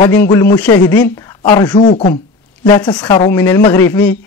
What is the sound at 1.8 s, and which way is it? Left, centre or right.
Speech, left.